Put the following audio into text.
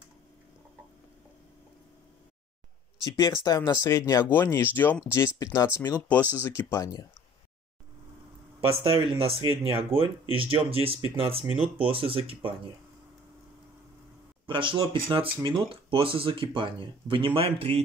Теперь ставим на средний огонь и ждем 10-15 минут после закипания. Поставили на средний огонь и ждем 10-15 минут после закипания. Прошло 15 минут после закипания. Вынимаем 3